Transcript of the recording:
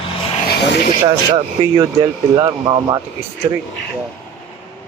Nandito tayo sa Pio del Pilar, Mamatic Street. Yan.